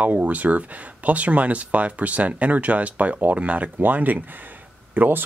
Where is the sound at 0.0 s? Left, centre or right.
Right.